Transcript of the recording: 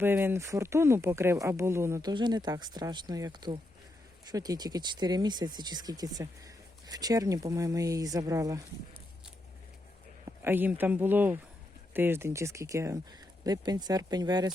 Він фортуну покрив або луну, то вже не так страшно, як ту. Що ті тільки 4 місяці чи скільки це? В червні, по-моєму, я її забрала. А їм там було тиждень чи скільки. Липень, серпень, вересень.